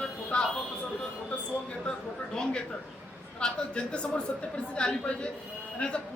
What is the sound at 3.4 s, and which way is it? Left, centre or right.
A man's voice, left.